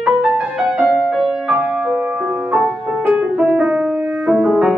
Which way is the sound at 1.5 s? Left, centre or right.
Centre.